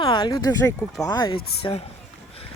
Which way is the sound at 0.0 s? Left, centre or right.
Left.